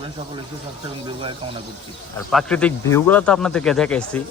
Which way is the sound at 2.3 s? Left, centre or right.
Centre.